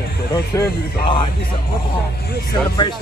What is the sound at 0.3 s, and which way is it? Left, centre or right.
Speech, centre.